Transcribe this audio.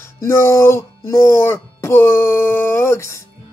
No more books.